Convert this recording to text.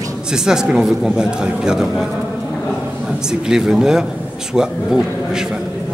C'est ça ce que l'on veut combattre avec Pierre Deroy. C'est que les veneurs soient beaux à cheval.